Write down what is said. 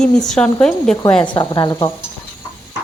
মিশ্ৰণ কৰিম দেখুৱাই আছোঁ আপোনালোকক।